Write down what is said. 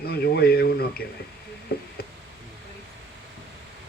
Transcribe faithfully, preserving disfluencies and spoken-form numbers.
જ હોય એવું ન કહેવાય.